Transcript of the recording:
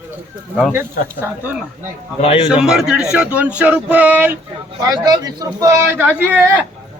तेच सांगतो ना. 100, 150, 200 रुपये, 5, 10, 20 रुपये दाजी.